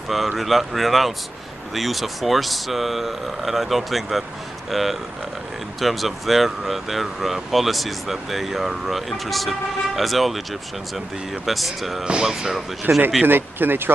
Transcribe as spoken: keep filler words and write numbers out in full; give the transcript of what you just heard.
Uh, rela- renounced the use of force, uh, and I don't think that uh, in terms of their uh, their uh, policies that they are uh, interested, as all Egyptians, in the best uh, welfare of the Egyptian people. Can they, can they, can they trust?